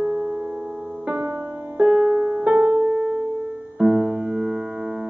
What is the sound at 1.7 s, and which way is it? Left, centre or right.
Music, centre.